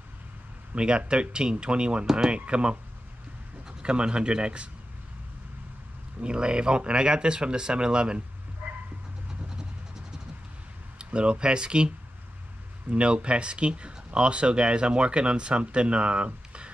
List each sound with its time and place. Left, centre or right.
0.7 s speech: right
6.2 s speech: right
8.6 s dog: right
11.0 s speech: right
12.9 s speech: right